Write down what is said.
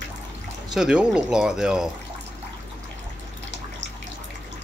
So they all look like they are.